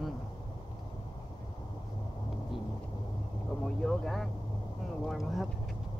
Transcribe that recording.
Y como yoga, un warm up.